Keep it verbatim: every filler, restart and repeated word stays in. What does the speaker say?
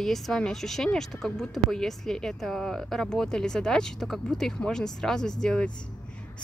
Есть с вами ощущение, что как будто бы если это работа или задача, то как будто их можно сразу сделать.